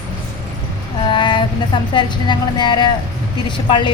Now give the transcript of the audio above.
പിന്നെ സംസാരിച്ചിട്ട് ഞങ്ങൾ നേരെ തിരിച്ച് പള്ളി.